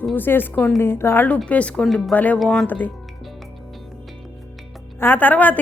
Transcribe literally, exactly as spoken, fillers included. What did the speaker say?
చూసేసుకోండి, రాళ్ళు ఉప్పేసుకోండి, భలే బాగుంటుంది. ఆ తర్వాత.